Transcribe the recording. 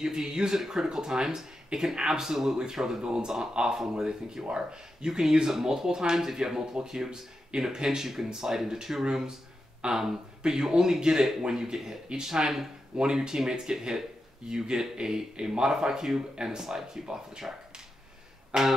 If you use it at critical times, it can absolutely throw the villains off on where they think you are. You can use it multiple times if you have multiple cubes. In a pinch, you can slide into two rooms, but you only get it when you get hit. Each time one of your teammates get hit, you get a modify cube and a slide cube off of the track.